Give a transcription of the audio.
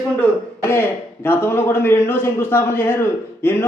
అలాగే గతంలో కూడా మీరు ఎన్నో శంకుస్థాపన చేశారు, ఎన్నో.